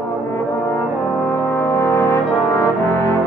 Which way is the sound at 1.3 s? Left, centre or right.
Left.